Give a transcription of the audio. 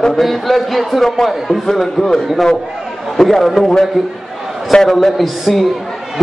Let's get to the money. We feeling good, you know. We got a new record titled Let Me See It.